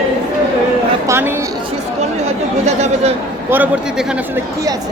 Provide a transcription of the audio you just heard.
পানি সেচ করলে হয়তো বোঝা যাবে যে পরবর্তীতে এখানে আসলে কি আছে।